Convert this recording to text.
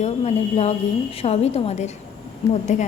মানে ব্লগিং সবই তোমাদের মধ্যে।